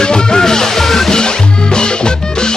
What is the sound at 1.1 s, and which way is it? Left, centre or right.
Music, left.